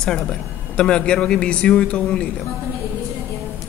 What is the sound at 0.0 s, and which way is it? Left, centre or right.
Speech, centre.